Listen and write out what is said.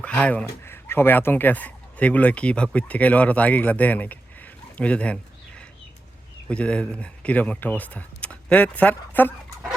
খায়ও না, সবাই আতঙ্কে আছে। সেগুলো কি বা কই থেকে এলো, ওরা তো আগে এগুলা দেখে নাকি। ওই যে দেখেন, ওই যে কীরকম একটা অবস্থা। Sir sir.